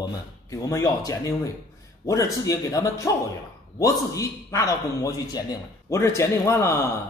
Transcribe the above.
给我们要鉴定费，我这直接给他们跳过去了，我自己拿到公博去鉴定了。我这鉴定完了。